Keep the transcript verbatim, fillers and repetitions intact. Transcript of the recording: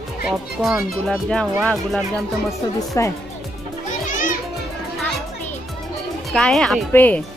Popcorn, गुलाबजाम. वा, गुलाबजाम तर मस्त दिसत आहे. काय आहे? आप्पे.